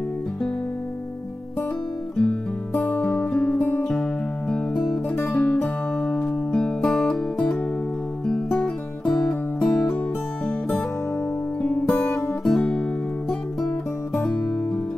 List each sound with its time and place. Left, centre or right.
2.1 s music: centre